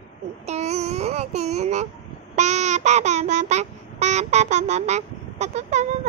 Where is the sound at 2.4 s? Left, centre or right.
Right.